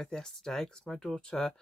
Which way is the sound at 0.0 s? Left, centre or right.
Centre.